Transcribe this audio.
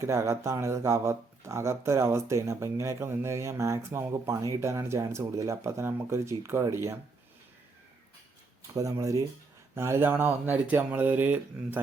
അകത്താണ്, ഇതൊക്കെ അകത്തൊരവസ്ഥയാണ്. അപ്പോൾ ഇങ്ങനെയൊക്കെ നിന്ന് കഴിഞ്ഞാൽ മാക്സിമം നമുക്ക് പണി കിട്ടാനാണ് ചാൻസ് കൂടുതൽ. അപ്പോൾ തന്നെ നമുക്കൊരു ചീറ്റ് കോഡ് അടിക്കാം. അപ്പോൾ നമ്മളൊരു 4 തവണ ഒന്നടിച്ച് നമ്മളൊരു.